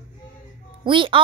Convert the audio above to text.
We